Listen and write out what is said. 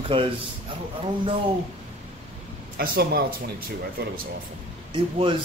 Because I don't know. I saw Mile 22. I thought it was awful. It was.